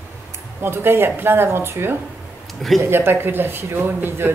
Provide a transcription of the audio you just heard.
En tout cas, il y a plein d'aventures. Il n'y a pas que de la philo, ni de